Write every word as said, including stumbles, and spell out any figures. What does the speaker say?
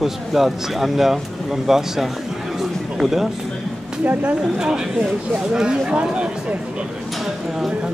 Platz an der, am Wasser, oder? Ja, da sind auch welche, aber hier waren auch welche. Ja, kann